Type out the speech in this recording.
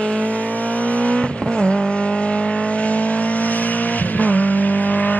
(no speech)